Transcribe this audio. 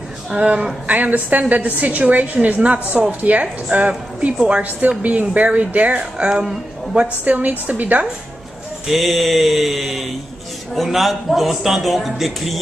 I understand that the situation is not solved yet. People are still being buried there. What still needs to be done? Et on a longtemps donc décrié.